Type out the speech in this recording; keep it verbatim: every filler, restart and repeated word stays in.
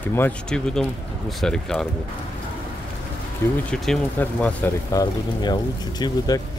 که ما چوتی بودم، او سر کار بود. که او چوتی می‌کرد، ما سر کار بودم، یا او چوتی بودک.